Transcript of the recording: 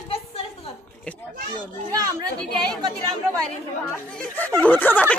र हाम्रो दिदी है कति राम्रो भइरहेछ। भूतको।